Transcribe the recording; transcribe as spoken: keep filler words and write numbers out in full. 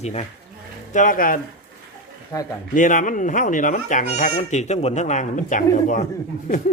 สินะแต่ว่าการ คล้ายกัน นี่ล่ะมันเฮานี่ล่ะมันจังคักมันถือทั้งบนทั้งล่างนี่มันจังแล้วพอ